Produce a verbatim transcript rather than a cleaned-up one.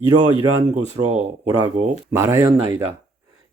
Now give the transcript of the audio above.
이러이러한 곳으로 오라고 말하였나이다.